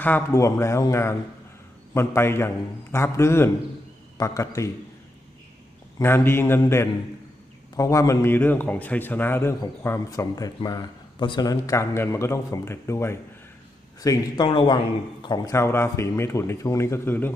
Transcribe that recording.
ภาพรวมแล้วงาน มันไปอย่างราบรื่นปกติ งานดีเงินเด่น เพราะว่ามันมีเรื่องของชัยชนะเรื่องของความสำเร็จมา เพราะฉะนั้นการเงินมันก็ต้องสำเร็จด้วย สิ่งที่ต้องระวังของชาวราศีเมถุนในช่วงนี้ก็คือเรื่อง